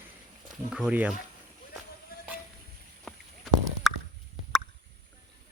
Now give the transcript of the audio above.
ঘড়িয়াল।